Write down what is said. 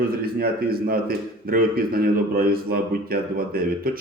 Розрізняти і знати, древо пізнання добра і зла, Буття 2.9. То